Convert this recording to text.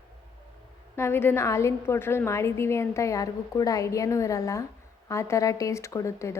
ನಾವಿದನ್ನು ಹಾಲಿನ ಪೌಡ್ರಲ್ಲಿ ಮಾಡಿದ್ದೀವಿ ಅಂತ ಯಾರಿಗೂ ಕೂಡ ಐಡಿಯಾನೂ ಇರಲ್ಲ, ಆ ಥರ ಟೇಸ್ಟ್ ಕೊಡುತ್ತೆ ಇದು.